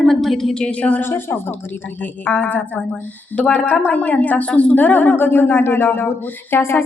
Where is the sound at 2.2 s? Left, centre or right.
Left.